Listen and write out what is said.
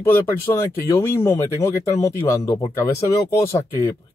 Tipo de personas que yo mismo me tengo que estar motivando, porque a veces veo cosas que